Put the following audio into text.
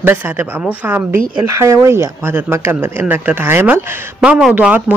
بس هتبقى مفعم بالحيوية وهتتمكن من انك تتعامل مع موضوعات.